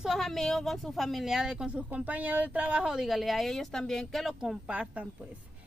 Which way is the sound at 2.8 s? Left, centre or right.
Centre.